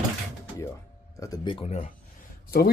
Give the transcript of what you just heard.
Yeah, that's the big one there. So we